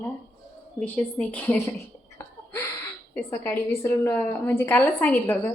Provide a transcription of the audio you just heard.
विशेष नाही केलेलं आहे. ते सकाळी विसरून, म्हणजे कालच सांगितलं होतं.